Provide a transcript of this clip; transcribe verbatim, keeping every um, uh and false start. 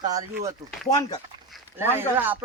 કાર્યું હતું. ફોન કર. એટલે ફોન કર. આપણે.